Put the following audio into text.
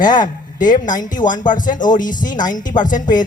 Ma'am, দেব 91% ও ঋষি 90% পেয়েছে।